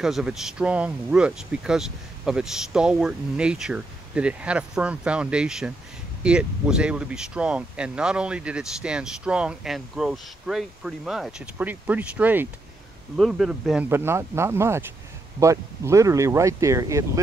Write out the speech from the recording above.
Because of its strong roots, because of its stalwart nature, that it had a firm foundation, it was able to be strong. And not only did it stand strong and grow straight pretty much, it's pretty, pretty straight, a little bit of bend, but not much. But literally right there, it